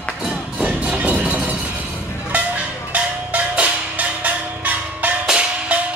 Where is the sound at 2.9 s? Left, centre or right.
Right.